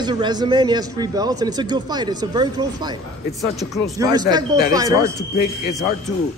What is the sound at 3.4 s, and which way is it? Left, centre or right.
Speech, centre.